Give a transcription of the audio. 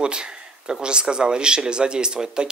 Вот, как уже сказал, решили задействовать такие.